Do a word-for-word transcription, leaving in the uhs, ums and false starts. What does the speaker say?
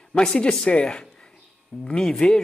Mas se disser, me vejo